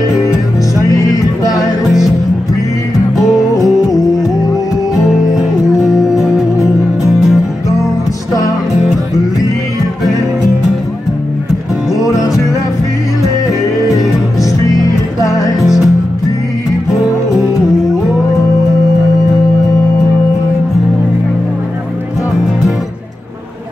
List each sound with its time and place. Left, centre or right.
0.8 s music: left
1.9 s music: centre
4.9 s music: centre
12.0 s music: left
13.9 s music: left
15.6 s music: centre